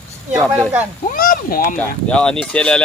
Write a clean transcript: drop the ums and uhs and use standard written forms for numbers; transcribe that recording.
ยอดเลย หอมหอม จ้ะเดี๋ยวอันนี้เสร็จแล้ว